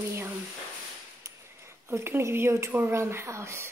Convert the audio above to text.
I was gonna give you a tour around the house.